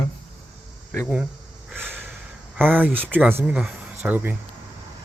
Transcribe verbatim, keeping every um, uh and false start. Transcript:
빼고. 아, 이게 쉽지가 않습니다, 작업이.